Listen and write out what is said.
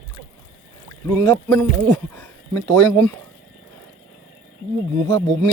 ลุงครับ มัน โอ้ มันตัวยังผม โอ้ หมูครับผมนี่